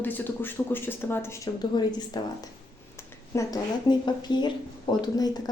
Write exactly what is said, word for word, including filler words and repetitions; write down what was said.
Цю таку штуку, що ставати, щоб догори діставати. На туалетний папір. О, тут навіть така.